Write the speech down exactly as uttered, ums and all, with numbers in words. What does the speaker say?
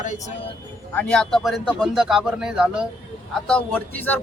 करायचं आणि आतापर्यंत बंद काबर नाही झालं? आता वरती जर.